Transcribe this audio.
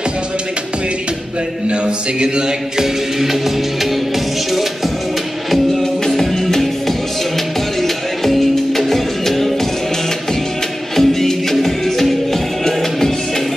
Make the radio play. Now I'm singing like, girl, you know I want your love. Love was handmade for somebody like me. Come on now, follow my lead. I may be crazy, don't mind me.